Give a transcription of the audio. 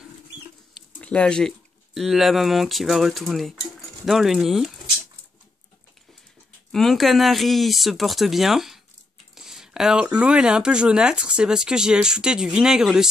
Là, j'ai la maman qui va retourner dans le nid. Mon canari se porte bien. Alors l'eau elle est un peu jaunâtre, c'est parce que j'ai ajouté du vinaigre de